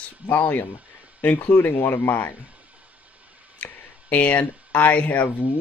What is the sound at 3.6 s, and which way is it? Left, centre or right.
Speech, left.